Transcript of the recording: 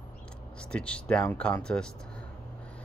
Stitch down contest.